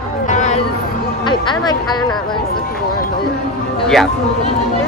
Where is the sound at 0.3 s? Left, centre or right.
Left.